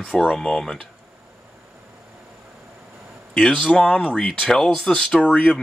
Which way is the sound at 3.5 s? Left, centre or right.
Centre.